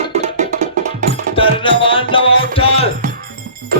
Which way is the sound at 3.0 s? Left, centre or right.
Right.